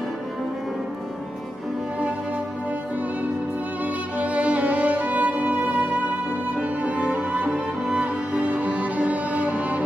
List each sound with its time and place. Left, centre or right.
3.8 s music: right